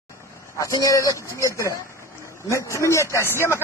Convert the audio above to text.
عطيني لاله 300 درهم من 8 تاع العشية ما.